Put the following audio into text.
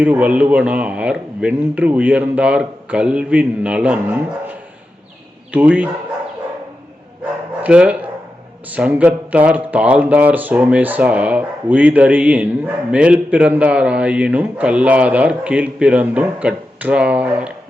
வள்ளுவனார் வென்று உயர்ந்தார் கல்வி நலன் துய்த்த சங்கத்தார் தாழ்ந்தார் சோமேசா உய்தறியின் மேல்பிறந்தா ராயினும் கல்லாதார் கீழ்ப்பிறந்தும் கற்றார்.